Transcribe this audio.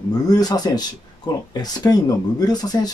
ムグルサ選手、このスペインのムグルサ選手。